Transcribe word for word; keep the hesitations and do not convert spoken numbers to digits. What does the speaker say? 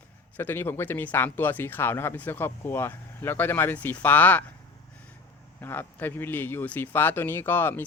เสื้อตัวนี้ผมก็จะมี สาม ตัวสีขาวนะครับ เป็นเสื้อครอบครัว แล้วก็จะมาเป็นสีฟ้า นะครับไทยพรีเมียร์ลีกอยู่สีฟ้าตัวนี้ก็มี